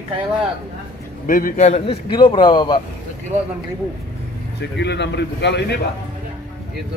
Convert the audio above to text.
Kailan. Baby kailan. Ini sekilo berapa, Pak? Sekilo 6.000. Sekilo 6.000. Kalau ini, Pak? Itu.